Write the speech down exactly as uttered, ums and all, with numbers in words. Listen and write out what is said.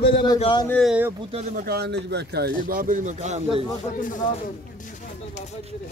बाबे दा मकान है, पुत्तर दे मकान च बैठा है, ये बाबे दे मकान दे।